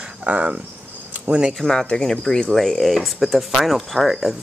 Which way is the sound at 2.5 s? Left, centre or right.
Centre.